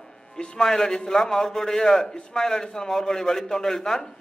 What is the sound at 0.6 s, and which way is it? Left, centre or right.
A man's voice, centre.